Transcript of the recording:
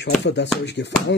Ich hoffe, dass euch gefallen.